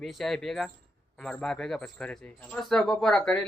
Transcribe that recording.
બેસ્યા ભેગા, અમારા બા ભેગા, પછી ઘરે જઈએ. મસ્ત બપોરા કરી.